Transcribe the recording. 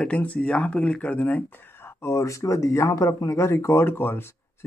Settings, यहाँ पे click कर देना है। और उसके बाद यहाँ पर आपको मिलेगा रिकॉर्ड कॉल्स।